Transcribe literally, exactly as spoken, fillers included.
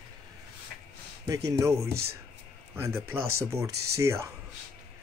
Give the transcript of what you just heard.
Making noise on the plasterboard is here.